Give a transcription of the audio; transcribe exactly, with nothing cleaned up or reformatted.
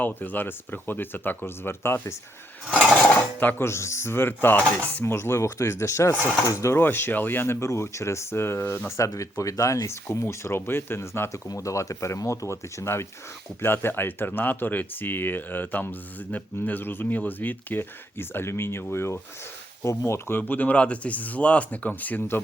Зараз приходиться також звертатись. Також звертатись. Можливо, хтось дешевше, хтось дорожче, але я не беру через е, на себе відповідальність комусь робити, не знати, кому давати перемотувати, чи навіть купляти альтернатори ці е, там з- не- незрозуміло звідки із алюмінієвою обмоткою. Будемо радитись з власником. Всім добра.